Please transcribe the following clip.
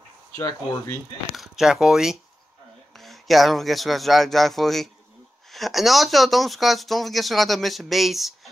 Jack Warby. Jack Warby. Yeah, don't forget Jack Warby. And also, don't forget to Mr. Bass.